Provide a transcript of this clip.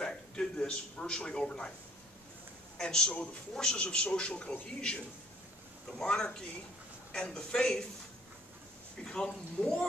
Did this virtually overnight. And so the forces of social cohesion, the monarchy and the faith, become more